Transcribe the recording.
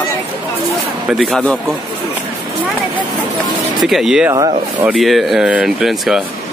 मैं दिखा दूं आपको, ठीक है। ये और ये एंट्रेंस का।